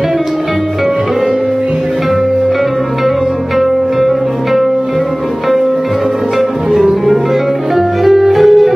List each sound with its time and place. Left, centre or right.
6.8 s music: centre